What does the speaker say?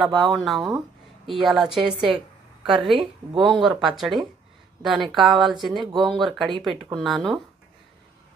బాగున్నాము. ఇవాళ చేసే కర్రీ గోంగూర పచ్చడి. దానికి కావాల్సింది గోంగూర కడిగి పెట్టుకున్నాను.